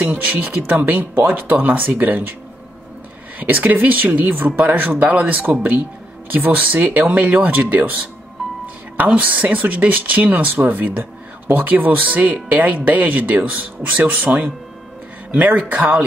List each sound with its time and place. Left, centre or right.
0.1 s speech: right
3.3 s speech: right
7.3 s speech: right
8.9 s speech: right